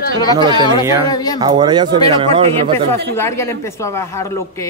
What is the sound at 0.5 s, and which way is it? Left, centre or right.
Speech, centre.